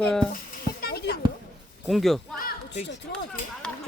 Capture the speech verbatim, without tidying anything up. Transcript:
거야. 공격. 진짜 들어가도 돼요?